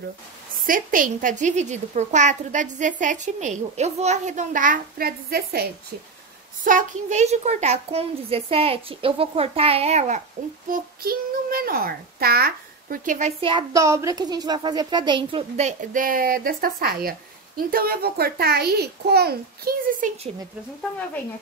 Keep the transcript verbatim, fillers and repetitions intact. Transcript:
setenta dividido por quatro dá dezessete e meio. Eu vou arredondar pra dezessete. Só que em vez de cortar com dezessete, eu vou cortar ela um pouquinho menor, tá? Porque vai ser a dobra que a gente vai fazer pra dentro de, de, desta saia. Então, eu vou cortar aí com quinze centímetros. Então, eu venho